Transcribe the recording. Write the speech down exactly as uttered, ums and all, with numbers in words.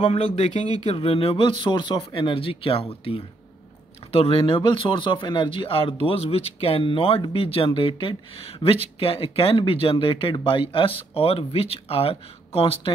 हम लोग देखेंगे कि renewable source of energy क्या होती है। तो renewable source of energy are those which can not be generated which can be generated by us और which are constant.